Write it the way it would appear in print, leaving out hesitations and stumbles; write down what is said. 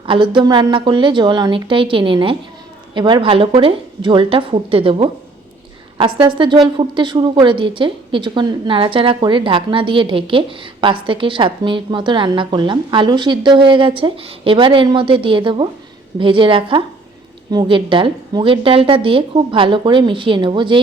আলুর দম রান্না করলে জল অনেকটাই টেনে নেয়। এবার ভালো করে ঝোলটা ফুটতে দেবো। আস্তে আস্তে ঝোল ফুটতে শুরু করে দিয়েছে। কিছুক্ষণ নাড়াচাড়া করে ঢাকনা দিয়ে ঢেকে 5 থেকে 7 মিনিট মতো রান্না করলাম। আলু সিদ্ধ হয়ে গেছে। এবার এর মধ্যে দিয়ে দেবো ভেজে রাখা মুগের ডাল। মুগের ডালটা দিয়ে খুব ভালো করে মিশিয়ে নেবো। যেই